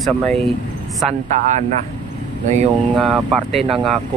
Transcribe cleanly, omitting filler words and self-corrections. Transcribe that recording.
Sa may Santa Ana, no, yung parte ng